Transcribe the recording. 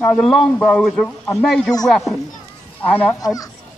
Now the longbow was a major weapon and a